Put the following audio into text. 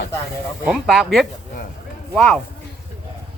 ผมปากบิด ว้าว